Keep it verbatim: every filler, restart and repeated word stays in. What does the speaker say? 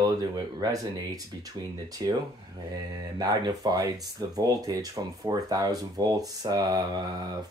It resonates between the two and magnifies the voltage from four thousand volts uh,